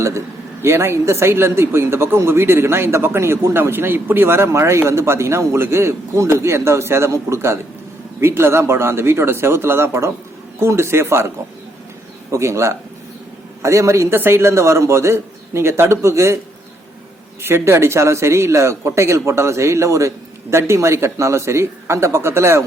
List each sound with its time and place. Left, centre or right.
0.6 s speech: right
12.3 s a man's voice: right
17.4 s speech: right